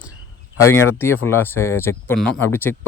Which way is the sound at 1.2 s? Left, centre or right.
Centre.